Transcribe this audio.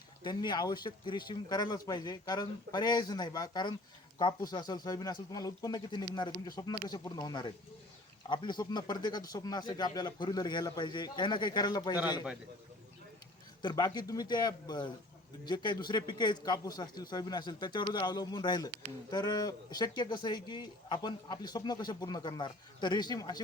त्यांनी आवश्यक रेशीम करायलाच पाहिजे, कारण पर्यायच नाही बा. कारण कापूस असेल, सोयाबीन असेल, तुम्हाला उत्पन्न किती निघणार आहे? तुमचे स्वप्न कसे पूर्ण होणार आहे? आपले स्वप्न, प्रत्येकाचं स्वप्न असं की आपल्याला फोर व्हीलर घ्यायला पाहिजे, काही ना काही करायला पाहिजे. करायला पाहिजे. तर बाकी तुम्ही त्या जे काही दुसरे पिके आहेत, कापूस असतील, सोयाबीन असेल, त्याच्यावर जर अवलंबून राहिलं तर शक्य कसं आहे की आपण आपले स्वप्न कसे पूर्ण करणार? तर रेशीम अशी.